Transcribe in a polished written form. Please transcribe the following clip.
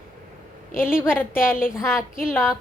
ಎಲ್ಲಿ ಬರುತ್ತೆ ಅಲ್ಲಿಗೆ ಹಾಕಿ ಲಾಕ್.